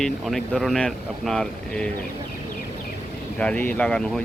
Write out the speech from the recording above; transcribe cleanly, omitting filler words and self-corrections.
অনেক ধরনের আপনার গাড়ি লাগানো।